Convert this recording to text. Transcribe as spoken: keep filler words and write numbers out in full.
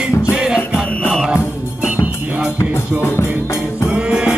Trinchera el carnaval, de aquello que te suena.